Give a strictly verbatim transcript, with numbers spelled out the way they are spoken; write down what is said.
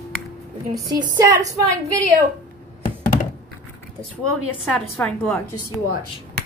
You're gonna see a satisfying video. This will be a satisfying vlog, just you watch.